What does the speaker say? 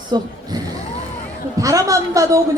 바라만 봐도 그냥.